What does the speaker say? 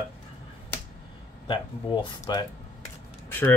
That wolf, but I'm sure.